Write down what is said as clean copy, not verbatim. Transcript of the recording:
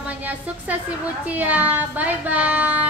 Semuanya sukses Ibu Cia. Bye bye.